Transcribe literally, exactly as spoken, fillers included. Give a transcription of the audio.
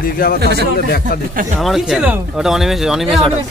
আমার খেয়াল ওটা অনিমেষ, অনিমেষ অর্ডার।